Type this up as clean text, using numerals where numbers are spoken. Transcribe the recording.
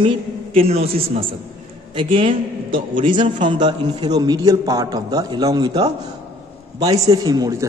Semitendinosus muscle. Again, the origin from the inferomedial part of the along with the bicep femoris, the